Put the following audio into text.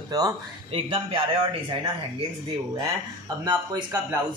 सकते हो, एकदम प्यारे और डिजाइनर हैंगिंग्स दिए हुए हैं। अब मैं आपको इसका ब्लाउज।